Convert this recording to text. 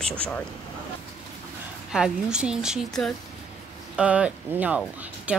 So sorry. Have you seen Chica? No.